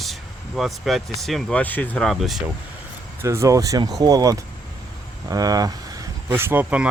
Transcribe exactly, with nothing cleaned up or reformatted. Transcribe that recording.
двадцять п'ять і сім, двадцять шість градусів. Це зовсім холод. Е, Пішло по.